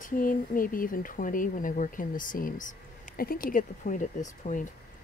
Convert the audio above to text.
Maybe even 20 when I work in the seams. I think you get the point at this point.